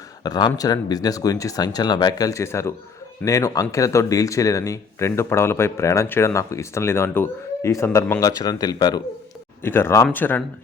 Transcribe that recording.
Ram Charan business గురించి సంచలన వ్యాఖ్యలు చేశారు. నేను అంకెలతో డీల్ చేయలేనని, రెండు పడవలపై ప్రయాణం చేయడం నాకు ఇష్టం లేదు అంటూ ఈ సందర్భంగా చరణ్ తెలిపారు. ఇక రామ్ చరణ్.